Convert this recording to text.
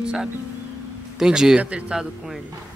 Sabe? Entendi. Quero ficar tretado com ele.